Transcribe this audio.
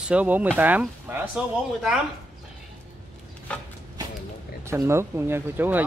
Số 48. Mã số 48. Xanh mướt luôn nha cô chú ơi.